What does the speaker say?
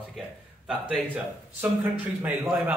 To get that data. Some countries may lie about